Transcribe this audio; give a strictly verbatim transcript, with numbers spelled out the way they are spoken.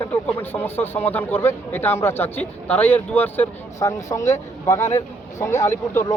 Central government সমস্যার সমাধান করবে, এটা আমরা চাচ্ছি। তারাই এর ডুয়ার্সের সঙ্গে বাগানের সঙ্গে আলিপুরদুয়ার।